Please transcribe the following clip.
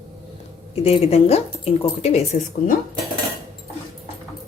ఇదే విధంగా ఇంకొకటి వేసేసుకుందాం.